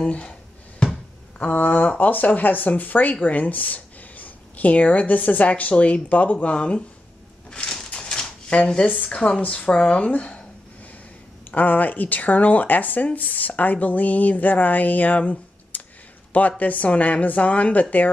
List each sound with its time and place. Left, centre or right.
0.0 s speech: left
1.4 s speech: left
7.5 s a sound: left
8.9 s speech: left
11.5 s speech: left